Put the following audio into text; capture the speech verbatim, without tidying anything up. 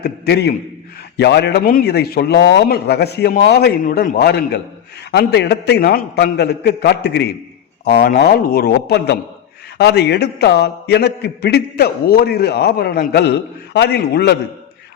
தெரியும். யாரிடமும் இதை சொல்லாமல் ரகசியமாக என்னுடன் வாருங்கள். அந்த இடத்தை நான் தங்களுக்கு காட்டுகிறேன். ஆனால் ஒரு ஒப்பந்தம். அதை எடுத்தால் எனக்கு பிடித்த ஓரிரு ஆபரணங்கள் அதில் உள்ளது.